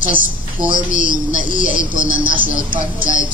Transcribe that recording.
Transforming NAIA into a national park.